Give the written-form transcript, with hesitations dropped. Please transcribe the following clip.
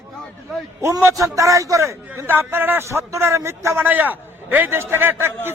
উন্মোচন তারাই করে, কিন্তু আপনারা সত্যটারে মিথ্যা বানাইয়া এই দেশটাকে একটা।